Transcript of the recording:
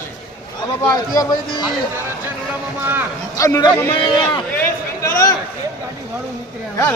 હાલો ભાઈ, 13 વૈદી. અનુરા મામા.